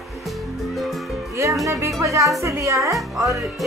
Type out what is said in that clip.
ये हमने बिग बाजार से लिया है और।